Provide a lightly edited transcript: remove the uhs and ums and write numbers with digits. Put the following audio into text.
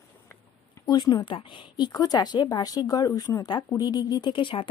উষ্ণতা। ইক্ষু চাষে বার্ষিক গড় উষ্ণতা 20 ডিগ্রি থেকে 27।